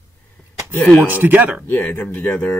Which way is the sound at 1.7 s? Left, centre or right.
Left.